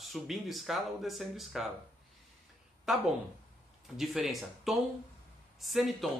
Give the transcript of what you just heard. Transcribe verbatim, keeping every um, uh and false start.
Subindo escala ou descendo escala. Tá bom. Diferença tom, semitom.